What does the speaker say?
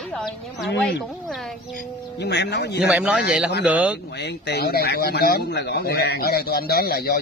Rồi nhưng mà quay cũng Nhưng mà em nói gì? Nhưng mà em nói vậy là không được. Nguyện tiền bạc của mình luôn là rõ ràng. Ở đây tụi anh đến là do.